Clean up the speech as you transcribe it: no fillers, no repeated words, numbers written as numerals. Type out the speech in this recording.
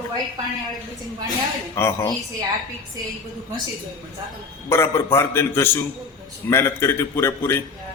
White પાણી આવે, bleaching પાણી આવે ને, હા, હા. ઈ છે, હાર્પિક છે, એ બધું ઘસી જોઈએ પણ જાતો નથી. બરાબર ભાર દઈને ઘસ્યું, મહેનત કરી હતી પૂરેપૂરી.